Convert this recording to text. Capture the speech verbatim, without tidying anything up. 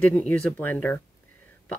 Didn't use a blender. But